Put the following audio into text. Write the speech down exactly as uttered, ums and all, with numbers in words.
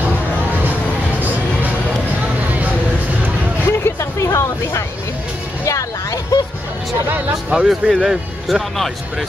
คือจังสีห้องสีหายนี่ยานหลาย How you feel, Dave? It's not nice, but it's.